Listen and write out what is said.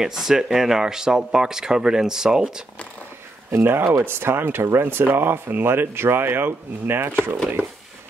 It sit in our salt box covered in salt. And now it's time to rinse it off and let it dry out naturally.